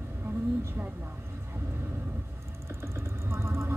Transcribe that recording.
Enemy dreadnought detected.